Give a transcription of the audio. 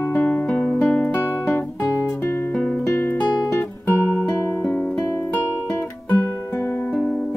(no speech)